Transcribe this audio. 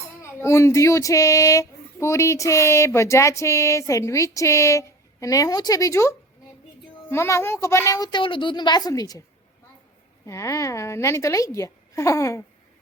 ઊંધિયું છે, પૂરી છે, ભજા છે, સેન્ડવિચ છે અને શું છે બીજું? મમ્મા, હું બનાવ્યું તે ઓલું દૂધનું બાસુંદી છે. હા, નાની તો લઈ ગયા.